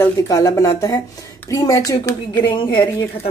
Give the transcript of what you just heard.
जल्दी काला बनाता है, प्री मैच्योर क्योंकि ग्रेइंग हेयर ये खत्म।